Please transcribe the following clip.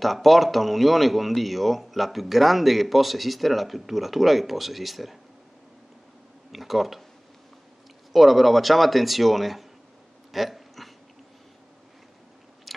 Porta un'unione con Dio la più grande che possa esistere, la più duratura che possa esistere. D'accordo? Ora però facciamo attenzione.